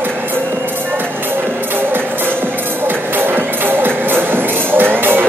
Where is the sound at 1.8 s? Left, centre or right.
Right.